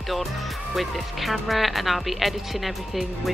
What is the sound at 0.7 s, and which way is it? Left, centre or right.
Speech, centre.